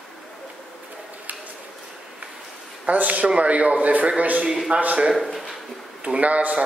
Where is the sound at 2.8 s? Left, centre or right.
Right.